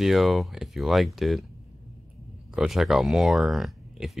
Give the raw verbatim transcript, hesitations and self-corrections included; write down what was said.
Video if you liked it. Go check out more. If you